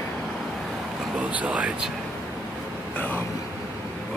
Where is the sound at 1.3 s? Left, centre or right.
Centre.